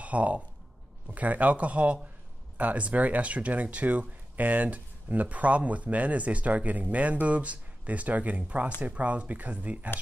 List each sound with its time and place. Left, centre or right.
0.0 s speech: right